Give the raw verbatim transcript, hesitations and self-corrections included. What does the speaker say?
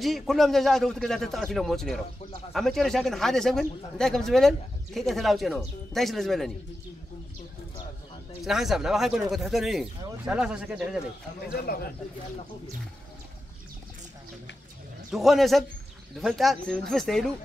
كلهم زازاتو تገዛ ተተቐቲሎም ወፁ ነይሮም። ኣብ መጨረሻ ግን ሓደ ሰብ ግን እንታይ ከም ዝበለን ከይቀተል ኣውፅኦ እንታይ ስለ ዝበለኒ ስለ ሓንሳብ ናባኻ ይኮነ ክትሕተን እዩ ሰላሳ ሰከንድ ሕዘለይ። ዝኾነ ሰብ ዝፈልጣ ትንፍስ ተኢሉ።